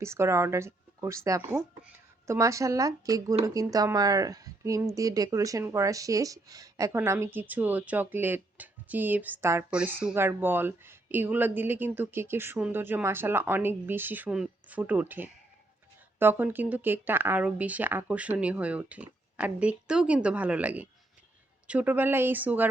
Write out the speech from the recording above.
Piece করে order করছে আপু। তো মাশাআল্লাহ কেকগুলো কিন্তু আমার ক্রিম দিয়ে ডেকোরেশন করা শেষ। এখন আমি কিছু চকলেট চিপস, তারপরে সুগার বল এগুলো দিলে কিন্তু কেকের সৌন্দর্য মাশাআল্লাহ অনেক বেশি ফুটে ওঠে। তখন কিন্তু কেকটা আরও বেশি আকর্ষণীয় হয়ে ওঠে আর দেখতেও কিন্তু ভালো লাগে। ছোটোবেলায় এই সুগার